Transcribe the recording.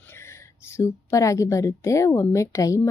ಸೂಪರಾಗಿ ಬರುತ್ತೆ. ಒಮ್ಮೆ ಟ್ರೈ.